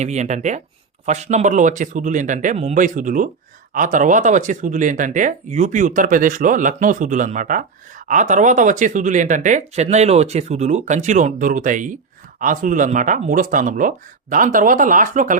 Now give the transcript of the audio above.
ఏంటంటే ఫస్ట్ నెంబర్లో వచ్చే సూదులు ఏంటంటే ముంబై సూదులు. ఆ తర్వాత వచ్చే సూదులు ఏంటంటే యూపీ ఉత్తరప్రదేశ్లో లక్నో సూదులు అనమాట. ఆ తర్వాత వచ్చే సూదులు ఏంటంటే చెన్నైలో వచ్చే సూదులు, కంచిలో దొరుకుతాయి ఆ సూదులు అనమాట మూడో స్థానంలో. దాని తర్వాత లాస్ట్లో.